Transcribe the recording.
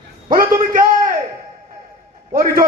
বলে তুমি কে? পরিচয়।